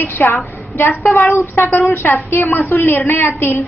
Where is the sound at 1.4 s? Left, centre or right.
Left.